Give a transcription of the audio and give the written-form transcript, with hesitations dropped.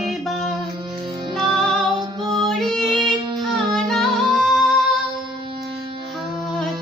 এবার নাও পরীক্ষা নাও। হাত।